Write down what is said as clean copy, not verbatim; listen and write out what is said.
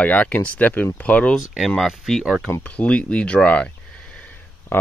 Like, I can step in puddles and my feet are completely dry.